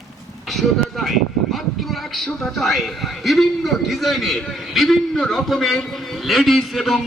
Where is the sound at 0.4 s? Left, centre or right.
Centre.